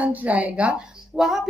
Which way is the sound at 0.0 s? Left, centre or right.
Centre.